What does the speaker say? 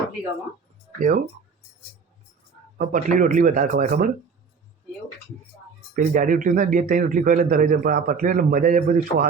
રોટલી ગમો. એવું? પણ પતલી રોટલી વધારે ખવાય, ખબર? એવું. પેલી જાડી રોટલી ના, બે ત્રણ રોટલી ખવાય એટલે ધરાઈ જાય, પણ આ પતલી એટલે મજા જાય બધી.